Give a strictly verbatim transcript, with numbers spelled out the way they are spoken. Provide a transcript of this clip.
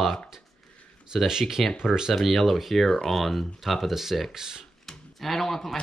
So that she can't put her seven yellow here on top of the six. And I don't wanna put my